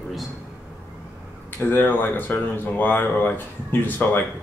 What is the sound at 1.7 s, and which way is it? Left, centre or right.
Speech, left.